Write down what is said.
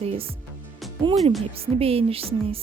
Umarım hepsini beğenirsiniz.